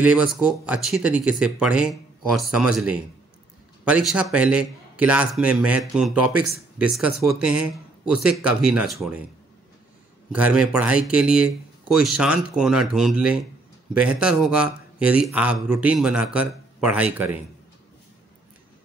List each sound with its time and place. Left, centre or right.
0.0 s a man's voice: centre
10.3 s a man's voice: centre